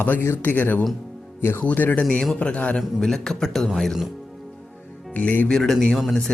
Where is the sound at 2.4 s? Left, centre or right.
Left.